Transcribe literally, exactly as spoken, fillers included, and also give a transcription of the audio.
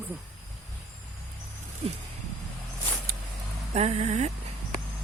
ปาด